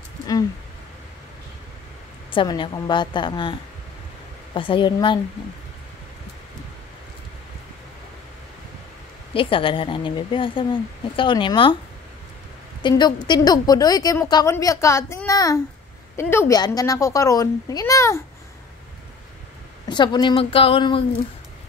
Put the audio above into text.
Sa man ni akong bata nga pasayon man. Di ka ganahan ani bebe, asa man? Ikaw ni mo? Tindog, tindog po doy kay mukhaon biya ka ting na. Tindog biyaan ka na ko karon. Sige na. Sa po ni magkaon mag.